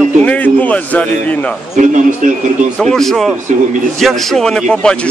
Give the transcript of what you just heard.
Не відбулася взагалі війна. Перед нами стояв кордон. Тому що якщо вони побачать,